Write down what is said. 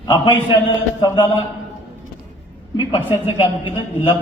अपयश आलं 14ला, मी पक्षाचं काम केलं, जिल्हा.